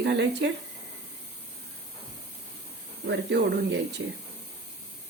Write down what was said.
घालायचे, वरती ओढून घ्यायचे.